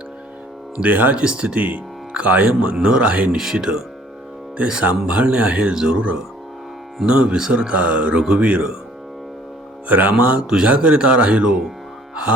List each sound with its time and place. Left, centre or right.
0.8 s speech: right
1.1 s speech: right
3.3 s speech: centre
4.5 s speech: right
5.7 s speech: centre
7.0 s speech: right
8.1 s speech: right
8.4 s speech: right
9.9 s speech: right
10.4 s speech: right